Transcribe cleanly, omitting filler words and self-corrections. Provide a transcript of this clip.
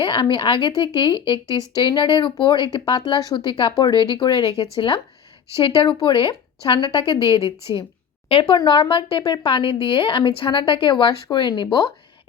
আমি আগে থেকেই একটি স্ট্রেইনারের উপর একটি পাতলা সুতি কাপড় রেডি করে রেখেছিলাম, সেটার উপরে ছানাটাকে দিয়ে দিচ্ছি। এরপর নর্মাল টেপের পানি দিয়ে আমি ছানাটাকে ওয়াশ করে নিব।